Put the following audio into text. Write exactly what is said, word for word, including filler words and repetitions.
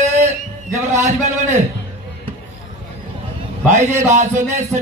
जबराज पहलवान भाई जी बात सुने।